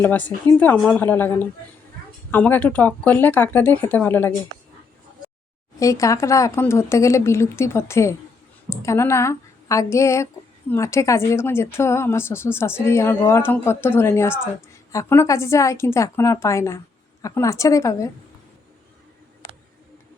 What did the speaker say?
ভালোবাসে, কিন্তু আমার ভালো লাগে না। আমাকে একটু টক করলে কাঁকড়া দিয়ে খেতে ভালো লাগে। এই কাঁকড়া এখন ধরতে গেলে বিলুপ্তি পথে, কেননা আগে মাঠে কাজে যখন যেত আমার শ্বশুর শাশুড়ি আমার বর তখন কত ধরে নিয়ে আসতো। এখনও কাজে যায়, কিন্তু এখন আর পায় না। এখন আছে তাই পাবে।